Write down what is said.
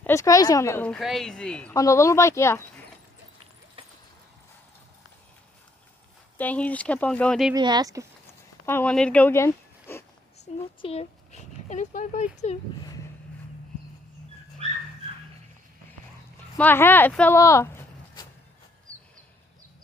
It's crazy on that little crazy. On the little bike, yeah. Dang, he just kept on going. Didn't even ask if I wanted to go again. Single tear. And it's my bike too. My hat, it fell off.